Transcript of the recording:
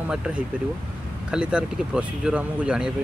ମାଟିରେ ହେଇପାରିବ। ଖାଲି ତା'ର ଟିକେ ପ୍ରୋସିଜିଓର ଆମକୁ ଜାଣିବା ପାଇଁ।